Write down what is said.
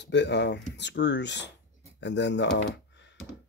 Screws, and then the